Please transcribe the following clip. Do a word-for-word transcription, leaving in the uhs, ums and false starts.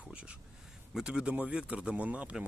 Хочеш. Ми тобі дамо вектор, дамо напрямок.